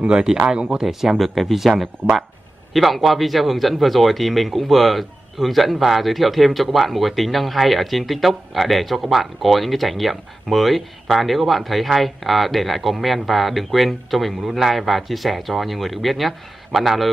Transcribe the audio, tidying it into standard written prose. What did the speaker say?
Người thì ai cũng có thể xem được cái video này của các bạn. Hy vọng qua video hướng dẫn vừa rồi thì mình cũng vừa hướng dẫn và giới thiệu thêm cho các bạn một cái tính năng hay ở trên TikTok để cho các bạn có những cái trải nghiệm mới. Và nếu các bạn thấy hay, để lại comment và đừng quên cho mình một nút like và chia sẻ cho nhiều người được biết nhé. Bạn nào là